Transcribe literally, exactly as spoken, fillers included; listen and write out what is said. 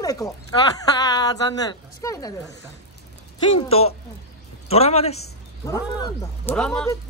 猫。ああ、残念。近いな、でも。ヒント、ドラマです。ドラマなんだ。ドラマ。で。